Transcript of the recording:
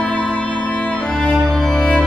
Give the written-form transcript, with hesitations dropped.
(no speech)